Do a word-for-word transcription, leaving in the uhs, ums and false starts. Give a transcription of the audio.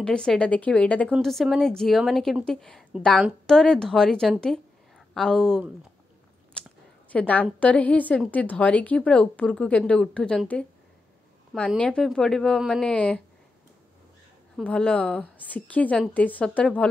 ସେଇଟା ଦେଖିବେ। ଏଇଟା ଦେଖନ୍ତୁ, ସେମାନେ ଝିଅମାନେ କେମିତି ଦାନ୍ତରେ ଧରିଛନ୍ତି, ଆଉ ସେ ଦାନ୍ତରେ ହିଁ ସେମିତି ଧରିକି ପୁରା ଉପରକୁ କେମିତି ଉଠୁଛନ୍ତି। ମାନିବା ପାଇଁ ପଡ଼ିବ, ମାନେ ଭଲ ଶିଖିଛନ୍ତି ସତରେ ଭଲ।